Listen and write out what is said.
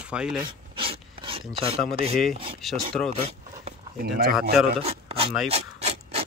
File आहे. त्यांच्या हातामध्ये हे शस्त्र होतं, हे त्यांचं हत्यार होतं, हा नाईफ.